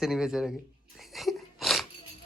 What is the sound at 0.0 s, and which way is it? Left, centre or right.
Speech, centre.